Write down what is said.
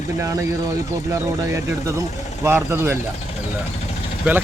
പിന്നാണ് ഈ popular road ഏറ്റെടുത്തതും വാർത്തതുമെല്ലാം.